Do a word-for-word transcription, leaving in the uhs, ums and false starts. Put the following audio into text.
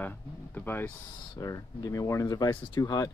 Device, or give me a warning, the device is too hot.